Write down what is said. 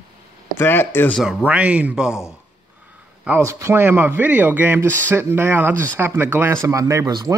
That is a rainbow. I was playing my video game, just sitting down. I just happened to glance at my neighbor's window.